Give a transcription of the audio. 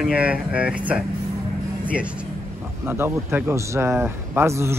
Chce zjeść. No, na dowód tego, że bardzo dużo